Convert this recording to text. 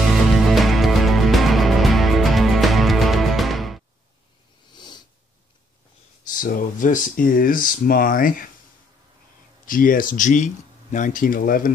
So this is my GSG 1911.